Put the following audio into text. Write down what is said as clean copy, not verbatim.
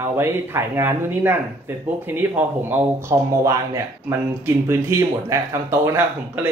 เอาไว้ถ่ายงานนู่นนี่นั่นเสร็จปุ๊บทีนี้พอผมเอาคอมมาวางเนี่ยมันกินพื้นที่หมดแล้วทั้งโต๊ะนะผมก็เลย